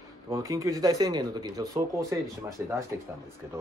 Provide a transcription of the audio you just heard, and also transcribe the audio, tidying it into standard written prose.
この緊急事態宣言の時にちょっと倉庫を整理しまして出してきたんですけど。